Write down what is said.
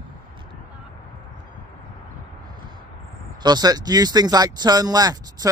So use things like turn left,